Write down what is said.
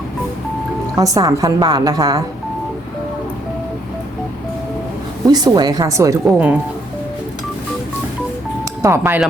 เอา3,000 บาทนะคะ อุ้ยสวยค่ะ สวยทุกองค์ ต่อไปเรา